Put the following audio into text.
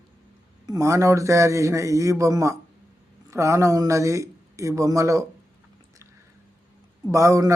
మానవుడు తయారు చేసిన ఈ బొమ్మ ప్రాణం ఉన్నది. ఈ బొమ్మలో బాగున్న.